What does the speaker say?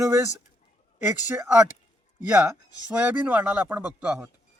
इनोवेज 108 या सोयाबीन वाणाला आपण बघतो आहोत.